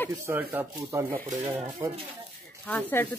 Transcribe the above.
Shirt आपको उतारना पड़ेगा यहाँ पर। हाँ, शर्ट।